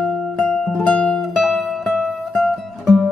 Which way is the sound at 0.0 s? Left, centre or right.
Centre.